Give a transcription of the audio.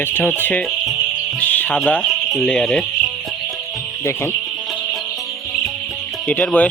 এটা হচ্ছে সাদা লেয়ারের, দেখেন এটার বয়স।